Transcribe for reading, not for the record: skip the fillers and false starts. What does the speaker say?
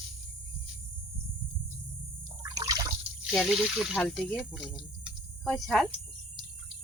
Kelly দেখে ঢালতে গিয়ে পড়ে গেল। ওই ছাল।